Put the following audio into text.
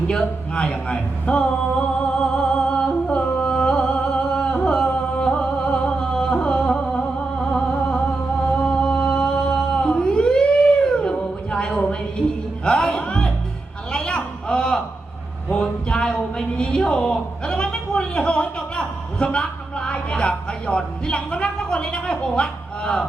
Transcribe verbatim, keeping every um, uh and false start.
เยอะ ง่ายยังไง โอ้ โอ้ผู้ชายโอ้ไม่มี เฮ้ย อะไรเล่า เออ โหผู้ชายโหไม่มีโห แล้วทำไมไม่พูดเลยโหให้จบแล้ว สำลักน้ำลายเนี่ย อยากขยอน ทีหลังสำลักสักคนเลยนะค่อยโหอะ เออ